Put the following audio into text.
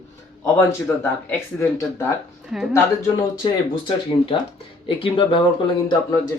অবাঞ্ছিত দাগ, অ্যাক্সিডেন্টের দাগ, তো তাদের জন্য হচ্ছে এই বুস্টার ক্রিমটা। এই ক্রিমটা ব্যবহার করলে কিন্তু আপনার যে